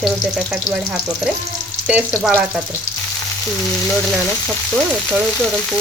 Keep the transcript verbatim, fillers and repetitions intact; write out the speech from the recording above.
ಹಸಿಮೆಣ್ಸಿನ್ಕಾಯಿ ಕಟ್ ಮಾಡಿ ಹಾಕ್ಬೇಕ್ರಿ, ಟೇಸ್ಟ್ ಭಾಳ ಆಕತ್ರಿ. ನೋಡಿರಿ, ನಾನು ಸೊಪ್ಪು ತೊಳೆದು ಅದನ್ನು.